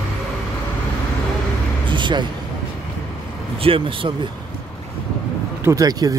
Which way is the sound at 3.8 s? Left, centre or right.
Right.